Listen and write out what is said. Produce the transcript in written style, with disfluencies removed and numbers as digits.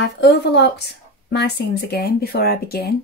I've overlocked my seams again before I begin.